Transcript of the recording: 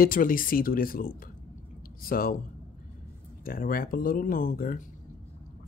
Literally see through this loop. So gotta wrap a little longer.